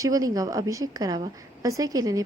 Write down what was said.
शिवलिंगावर अभिषेक करावा. असे केल्याने.